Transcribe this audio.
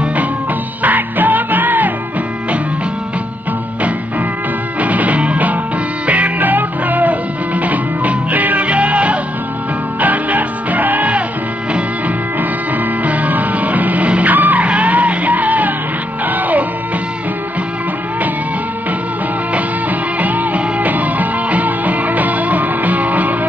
Back door man. Bend no, little girl, understand. Oh.